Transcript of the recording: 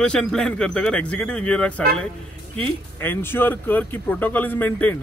Plan करतकर executive इंजिनियराक सांगलें की ensure कर की protocol is maintained.